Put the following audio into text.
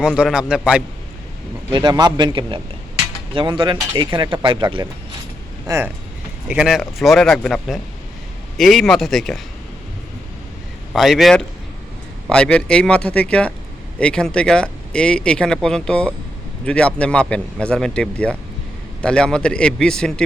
যেমন ধরেন আপনি পাইপ এটা মাপবেন কেমনে আপনি? যেমন ধরেন এইখানে একটা পাইপ রাখলেন, হ্যাঁ, এখানে ফ্লোরে রাখবেন আপনি, এই মাথা থেকে পাইপের এই মাথা থেকে এইখান থেকে এইখানে পর্যন্ত যদি আপনি মাপেন মেজারমেন্ট টেপ দিয়া, তাহলে আমাদের এই 20 সেন্টি।